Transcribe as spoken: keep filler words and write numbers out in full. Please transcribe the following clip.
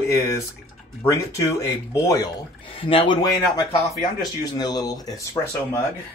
Is bring it to a boil. Now, when weighing out my coffee, I'm just using a little espresso mug.